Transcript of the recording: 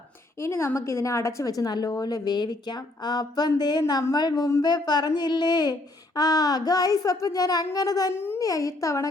ഇനി നമുക്കിതിനെ അടച്ചു വെച്ച് നല്ലപോലെ വേവിക്കാം. അപ്പം ദേ നമ്മൾ മുമ്പേ പറഞ്ഞില്ലേ ഗൈസ്, അപ്പം ഞാൻ അങ്ങനെ തന്നെയാണ് ഇത്തവണ.